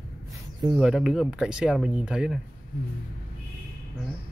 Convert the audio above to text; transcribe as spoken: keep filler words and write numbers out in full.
Cái người đang đứng ở cạnh xe là mình nhìn thấy này. Ừ. Đấy.